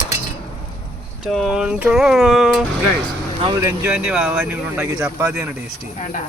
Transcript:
നമ്മൾ രഞ്ജുവിന്റെ വാവാനും കൂടെ ഉണ്ടാക്കിയ ചപ്പാത്തിയാണ് ടേസ്റ്റ് ചെയ്യുന്നത്.